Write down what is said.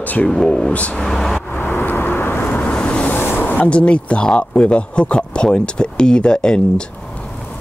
Two walls. Underneath the hut we have a hookup point for either end.